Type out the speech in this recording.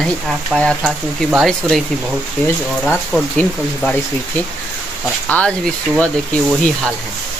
नहीं आ पाया था क्योंकि बारिश हो रही थी बहुत तेज़ और रात को और दिन को भी बारिश हुई थी और आज भी सुबह देखिए वही हाल है।